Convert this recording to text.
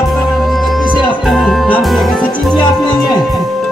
आपका नाम, गलती से आपका नाम लिया गया। सचिन जी आप नहीं है।